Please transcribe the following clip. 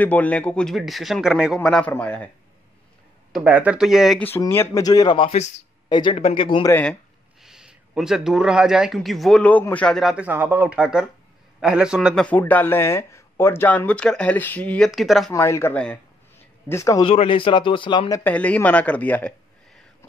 बोलने को, कुछ भी डिस्कशन करने को मना फरमाया है। तो बेहतर तो यह है कि सुन्नियत में जो ये रवाफिज़ एजेंट बन के घूम रहे हैं उनसे दूर रहा जाए, क्योंकि वो लोग मुशाजरात सहाबा उठाकर अहले सुन्नत में फूट डाल रहे हैं और जानबूझकर अहले शियत की तरफ माइल कर रहे हैं, जिसका हुज़ूर अलैहिस्सलातु वस्सलाम ने पहले ही मना कर दिया है।